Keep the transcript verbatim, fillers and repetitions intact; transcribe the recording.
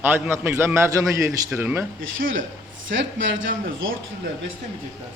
Aydınlatma güzel. Mercanı geliştirir mi? E şöyle, sert mercan ve zor türler beslemeyecekler.